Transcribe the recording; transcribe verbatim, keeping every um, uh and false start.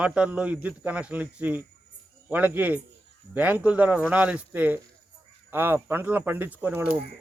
మోటార్లు, విద్యుత్ కనెక్షన్లు ఇచ్చి వాళ్ళకి బ్యాంకుల ద్వారా రుణాలు ఇస్తే ఆ పంటలను పండించుకొని వాళ్ళు.